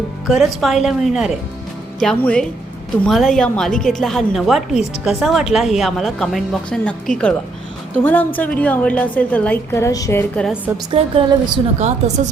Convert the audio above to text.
लवकरच पाहायला मिळणार आहे. त्यामुळे तुम्हाला या मालिकेतला हा नवा ट्विस्ट कसा वाटला हे आम्हाला कमेंट बॉक्समध्ये नक्की कळवा. तुम्हाला आमचा व्हिडिओ आवडला असेल तर लाईक करा, शेअर करा, सबस्क्राईब करायला विसरू नका. तसंच.